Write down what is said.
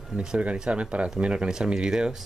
Necesito organizarme para también organizar mis videos.